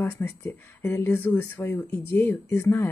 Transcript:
Реализуя свою идею и зная,